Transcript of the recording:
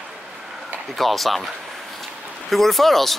I Karlshamn. Hur går det för oss?